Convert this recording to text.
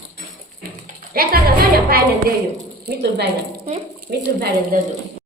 લેતા તો ને ભાઈને દેજો, મિતુલભાઈને, મિતુલભાઈને દેજો.